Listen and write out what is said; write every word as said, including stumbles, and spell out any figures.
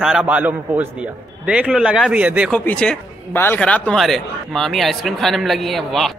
सारा बालों में पोंछ दिया। देख लो लगा भी है, देखो पीछे बाल खराब तुम्हारे। मामी आइसक्रीम खाने में लगी है, वाह।